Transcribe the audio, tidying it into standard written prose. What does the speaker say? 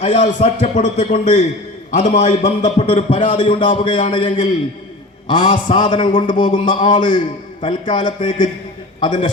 അയാൾ സാക്ഷ്യപ്പെടുത്തിക്കൊണ്ട് അതുമായി ബന്ധപ്പെട്ടൊരു പരാതി ഉണ്ടാവുകയാണ് എങ്കിൽ ആ സാധനം കൊണ്ടുപോകുന്ന ആള് തൽക്കാലത്തേക്ക് അതിന്റെ.